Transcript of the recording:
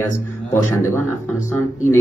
از باشندگان افغانستان. اینه.